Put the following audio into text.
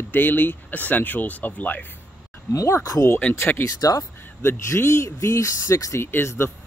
Daily essentials of life. More cool and techie stuff. The GV60 is the